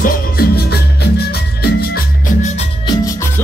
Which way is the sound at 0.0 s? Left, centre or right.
Left.